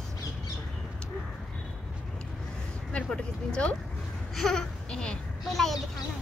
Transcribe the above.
मेरो फोटो खिचिदिन्छौ? ए। पहिला यो देखाउन।